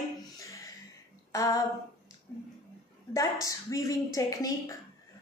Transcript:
That weaving technique